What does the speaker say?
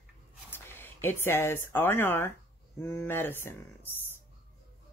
It says R&R Medicines.